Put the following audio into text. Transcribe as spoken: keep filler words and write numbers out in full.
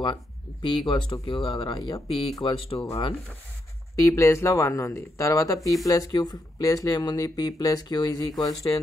One P equals to Q కాదురా అయ్యా, P equals to one, P ప్లేస్లో one ఉంది. తర్వాత P plus queue ప్లేస్లో ఏముంది? P plus Q is equals to.